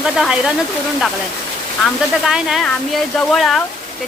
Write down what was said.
तर हैराणच करून टाकलाय. आमचं तर काय नाही, आम्ही जवळ आहो.